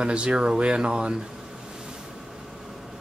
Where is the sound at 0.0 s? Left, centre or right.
Right.